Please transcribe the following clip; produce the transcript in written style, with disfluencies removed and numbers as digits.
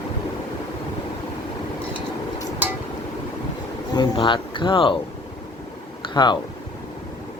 তুমি ভাত খাও? খাও।